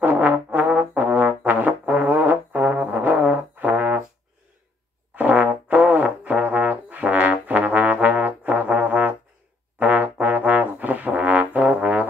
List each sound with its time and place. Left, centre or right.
0.0 s music: right
5.1 s music: right